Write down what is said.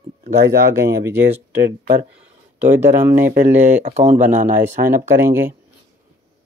Guys आ गए हैं अभी जैज़ ट्रेड पर। तो इधर हमने पहले अकाउंट बनाना है, साइन अप करेंगे।